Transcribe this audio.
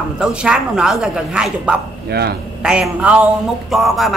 Tới sáng nó nở ra gần 20 bọc. Tèn ô múc cho coi.